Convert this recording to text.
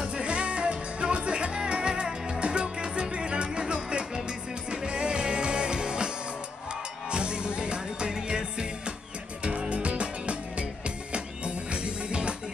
है रोज है, रोके से बिना ये रुकते कभी सिलसिले। जल्दी मुझे यारी तेरी ऐसी। ओ खड़ी मेरी बातें।